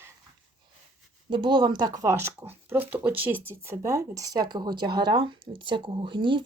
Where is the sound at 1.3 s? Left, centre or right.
Centre.